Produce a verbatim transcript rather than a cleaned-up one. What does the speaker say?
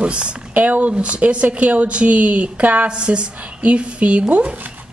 É o, esse aqui é o de cassis e figo.